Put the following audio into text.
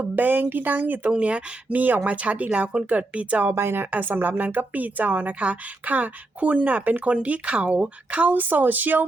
เบ้งที่นั่งอยู่ตรงเนี้ยมีออกมาชัดอีกแล้วคนเกิดปีจอใบนะสำหรับนั้นก็ปีจอนะคะค่ะ คุณน่ะเป็นคนที่เขาเข้าโซเชียล